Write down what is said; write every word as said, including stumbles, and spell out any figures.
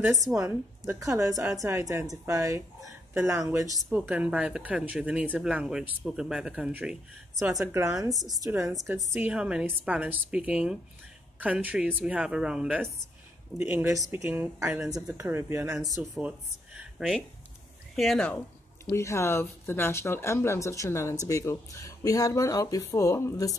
This one, the colors are to identify the language spoken by the country, the native language spoken by the country. So at a glance, students could see how many Spanish-speaking countries we have around us, the English-speaking islands of the Caribbean and so forth, right? Here now, we have the national emblems of Trinidad and Tobago. We had one out before. This